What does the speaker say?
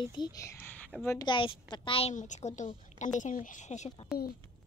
थी, but guys पता है मुझको तो।